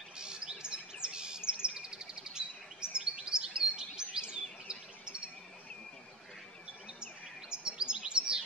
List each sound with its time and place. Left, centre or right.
0.2 s chirp: centre
7.0 s chirp: centre